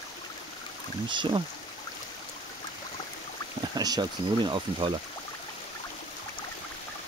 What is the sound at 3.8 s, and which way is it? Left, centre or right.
Speech, centre.